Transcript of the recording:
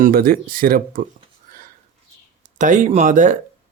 என்பது சிறப்பு. தை மாத.